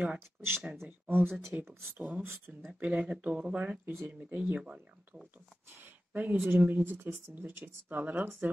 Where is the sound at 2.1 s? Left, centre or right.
Right.